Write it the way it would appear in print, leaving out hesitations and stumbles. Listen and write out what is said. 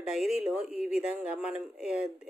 డైరీలో ఈ విధంగా మనం.